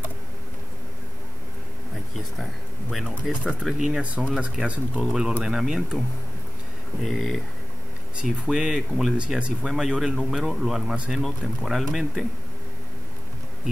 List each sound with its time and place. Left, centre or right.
2.1 s speech: centre
7.0 s speech: centre
8.2 s speech: centre